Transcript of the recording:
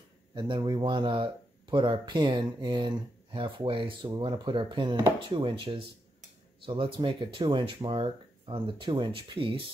And then we want to put our pin in halfway. So we want to put our pin in at 2 inches. So let's make a 2-inch mark on the 2-inch piece.